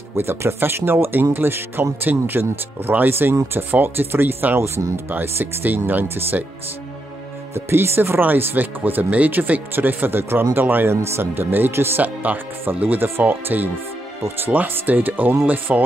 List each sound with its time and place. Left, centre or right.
0.1 s speech: right
4.7 s speech: right
5.1 s speech: right
7.5 s speech: right
10.9 s speech: right
12.0 s speech: right